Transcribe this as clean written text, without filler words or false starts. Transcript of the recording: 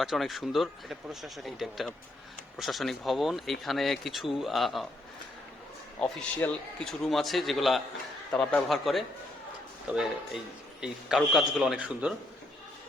অনেক সুন্দর। এটা প্রশাসনিক। এটা একটা প্রশাসনিক ভবন। এইখানে কিছু অফিসিয়াল কিছু রুম আছে যেগুলা তারা ব্যবহার করে। তবে এই এই কারুকাজগুলো অনেক সুন্দর।